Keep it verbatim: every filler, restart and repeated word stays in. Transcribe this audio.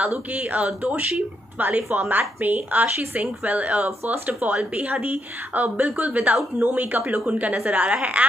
दूं कि दोषी वाले फॉर्मेट में आशी Singh, well first of all बेहद ही uh, बिल्कुल without no makeup look उनका नजर आ रहा है।